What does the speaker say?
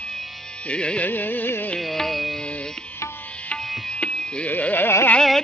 Yeah.